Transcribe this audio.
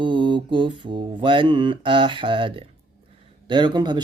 কুফুয়ান আহাদ। তো এরকমভাবে।